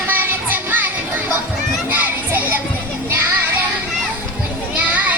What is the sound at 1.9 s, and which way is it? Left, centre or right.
Children playing, right.